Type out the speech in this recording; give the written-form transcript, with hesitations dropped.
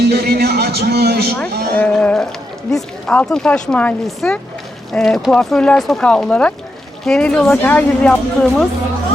Ellerini açmış. Biz Altıntaş Mahallesi Kuaförler Sokağı olarak genel olarak her yıl yaptığımız